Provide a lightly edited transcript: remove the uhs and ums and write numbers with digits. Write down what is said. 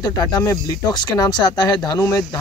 तो टाटा में ब्लिटॉक्स के नाम से आता है, धानु में।